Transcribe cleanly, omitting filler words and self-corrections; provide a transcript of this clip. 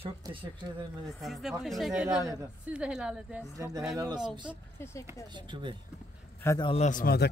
Çok teşekkür ederim Melek Hanım. Siz de buyurun. Teşekkür Hakkınızı helal ederim. edin. Siz de helal edin. Çok Bizden de helal olsun. memnun olduk. Teşekkür ederim. Şükrü Bey. Hadi Allah'a ısmarladık.